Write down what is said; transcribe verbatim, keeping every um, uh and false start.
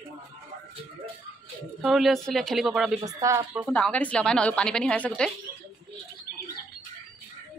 সৰু ল'ৰা ছোৱালীয়ে খেলিব পৰা ব্যৱস্থা। বৰষুণ ডাঙৰকৈ দিছিলে পাই ন, পানী পানী হৈ আছে গোটেই।